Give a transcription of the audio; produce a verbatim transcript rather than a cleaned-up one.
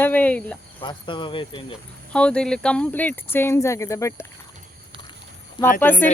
ಇಲ್ಲ. ವಾಸ್ತವವೇ ಚೇಂಜ್. ಹೌದು, ಇಲ್ಲಿ ಕಂಪ್ಲೀಟ್ ಚೇಂಜ್ ಆಗಿದೆ. ಬಟ್ ವಾಪಸ್.